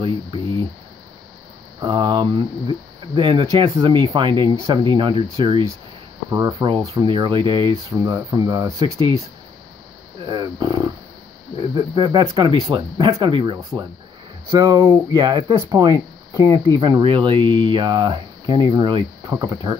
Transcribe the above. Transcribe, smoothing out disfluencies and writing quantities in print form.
Be. Then the chances of me finding 1700 series peripherals from the early days, from the 60s, that's going to be slim. That's going to be real slim. So yeah, at this point, can't even really hook up a